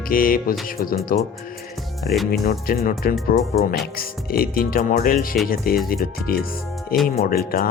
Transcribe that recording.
থেকে 25 পর্যন্ত Redmi Note 10, Note 10 Pro, Pro Max, এই তিনটা মডেল, সেই সাথে A03s এই মডেলটা।